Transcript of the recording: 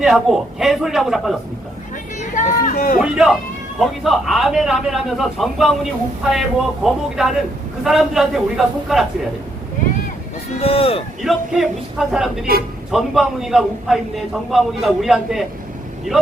하고 개소리라고 자빠졌습니까? 맞습니다. 오히려 거기서 아멘 아멘 하면서 전광훈이 우파의 뭐 거목이다 하는 그 사람들한테 우리가 손가락질해야 됩니다. 맞습니다. 이렇게 무식한 사람들이 전광훈이가 우파인데 전광훈이가 우리한테 이런.